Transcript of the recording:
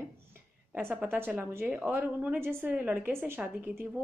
ऐसा पता चला मुझे। और उन्होंने जिस लड़के से शादी की थी वो।